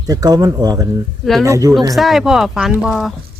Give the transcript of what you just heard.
แต่เก่ามันออกกัน แล้วลูก เป็นอายุนะ ลูกชายพ่อฝันบ่